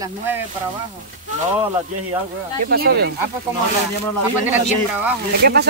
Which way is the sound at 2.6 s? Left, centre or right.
Right.